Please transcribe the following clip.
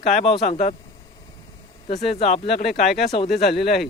काय भाव सांगतात, तसेच आपल्याकडे काय काय सौदे झालेले आहे.